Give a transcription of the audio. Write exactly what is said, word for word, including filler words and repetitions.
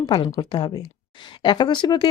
পালন করতে হবে। একাদশী ব্রতে।